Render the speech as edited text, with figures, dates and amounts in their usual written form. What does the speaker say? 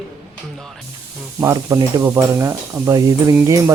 Mark பண்ணிவிட்டு இப்போ பாருங்கள். அப்போ இது இங்கேயும்.